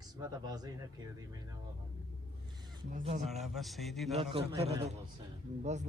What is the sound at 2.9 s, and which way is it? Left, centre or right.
Speech, right.